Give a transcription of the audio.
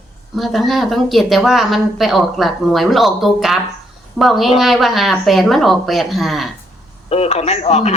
มาทั้งห้าทั้งเจ็ดแต่ว่ามันไปออกหลักหน่วยมันออกตัวกลับ บอกง่ายๆว่า58มันออก85 เออของมันออก